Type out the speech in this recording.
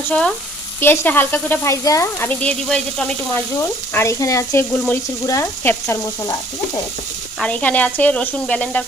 পেঁয়াজটা হালকা করে ভাইজা আমি দিয়ে দিব এই যে টমেটো মাজুন, আর এখানে আছে গোলমরিচের গুঁড়া, খেপসার মশলা, ঠিক আছে। আর এখানে আছে রসুন ব্লেন্ডার।